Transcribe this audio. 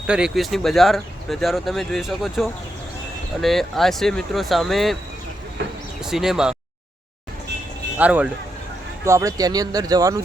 Sector 21ની બજાર નજારો તમે જોઈ શકો છો. અને આ છે મિત્રો સામે cinema R world. તો આપણે તેની અંદર જવાનું.